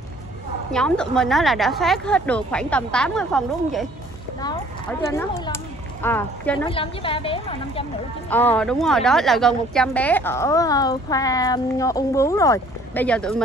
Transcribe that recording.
Nhóm tụi mình đó là đã phát hết được khoảng tầm 80 phần đúng không chị? Đâu? Ở trên đó. 95. À, trên đó. 95 với 3 bé mà 500 nữa. Ờ đúng rồi, đó là gần 100 bé ở khoa ung bướu rồi. Bây giờ tụi mình.